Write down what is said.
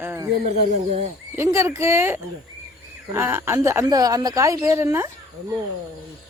இதே மாதிரி தான் இருக்கு அங்கே. எங்கே இருக்கு? அந்த அந்த அந்த காய் பேர் என்ன? இன்னும்.